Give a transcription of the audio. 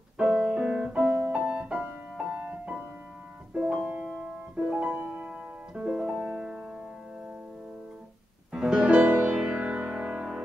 (no speech)